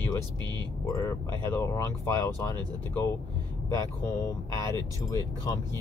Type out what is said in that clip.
USB where I had the wrong files on it. I had to go back home, add it to it, come here.